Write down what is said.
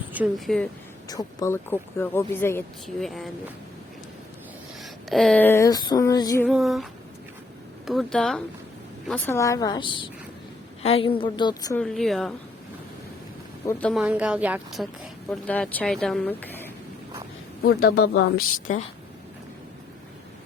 Çünkü çok balık kokuyor. O bize yetiyor yani. Sonracığıma burada masalar var. Her gün burada oturuluyor. Burada mangal yaktık. Burada çaydanlık. Burada babam işte.